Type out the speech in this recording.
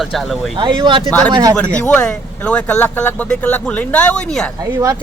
ચાલે હોય. હા, એ વાત છે તમારી મારે બીજી સાચી. વર્દી હોય એટલે હોય કલાક કલાક 2 કલાક હું લઈને ના આવ્યો હોય ને યાર. હા, એ વાત.